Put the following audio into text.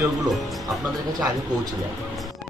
ভিডিওগুলো আপনাদের কাছে আগে পৌঁছে যায়।